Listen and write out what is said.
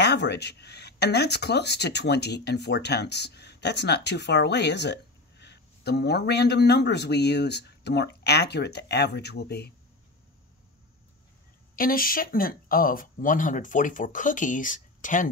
Average. And that's close to 20 and 4 tenths. That's not too far away, is it? The more random numbers we use, the more accurate the average will be. In a shipment of 144 cookies, 10